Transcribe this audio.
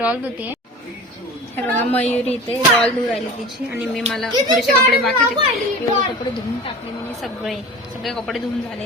Doll धुते. हे बघा, मयुरी इथे डॉल धुऊ राहिली तिची आणि मी मला थोडेसे कपडे बाकी होते. एवढे कपडे धुवून टाकले मी. सगळे सगळे कपडे धुवून झाले.